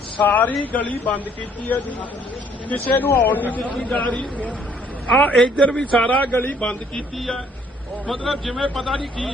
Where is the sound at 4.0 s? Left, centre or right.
Left.